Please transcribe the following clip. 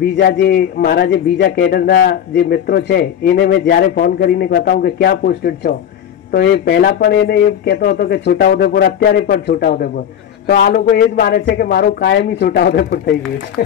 બીજા જે મારા જે બીજા કેડરના જે મિત્રો છે એને મેં જ્યારે ફોન કરીને બતાવું કે ક્યાં પોસ્ટેડ છો, તો એ પહેલાં પણ એને એ કહેતો હતો કે છોટાઉદેપુર, અત્યારે પણ છોટાઉદેપુર. તો આ લોકો એ જ માને છે કે મારું કાયમી છોટાઉદેપુર થઈ ગયું છે.